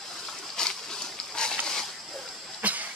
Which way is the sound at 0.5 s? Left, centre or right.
Centre.